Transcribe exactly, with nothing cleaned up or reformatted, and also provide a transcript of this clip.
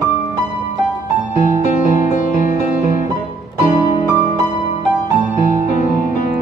(no speech)